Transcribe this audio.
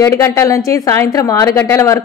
7 గంటల నుంచి సాయంత్రం 6 గంటల వరకు.